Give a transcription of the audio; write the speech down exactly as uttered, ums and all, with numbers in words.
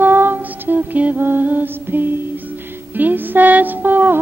Longs to give us peace. He says for.